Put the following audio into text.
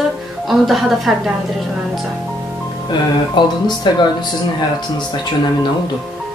Onu daha da fərqləndirir məncə. Aldığınız təqaüdün sizin həyatınızdakı önəmi nə oldu?